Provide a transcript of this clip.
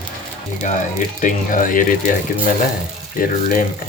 ಈಗ ಹಿಟ್ಟು ಹಿಂಗೆ ಈ ರೀತಿ ಹಾಕಿದ ಮೇಲೆ ಈರುಳ್ಳಿ.